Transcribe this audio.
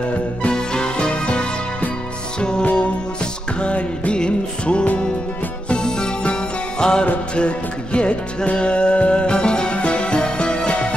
Sus kalbim sus, artık yeter.